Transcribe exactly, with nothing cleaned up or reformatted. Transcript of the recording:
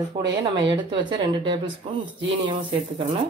கூடயே நம்ம எடுத்து வச்ச ரெண்டு டேபிள் ஸ்பூன் ஜீனியும் சேர்த்துக்கிறணும்.